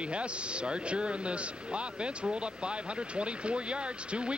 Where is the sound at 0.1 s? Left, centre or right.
Right.